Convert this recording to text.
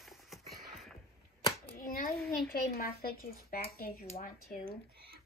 You know you can trade my fidgets back if you want to.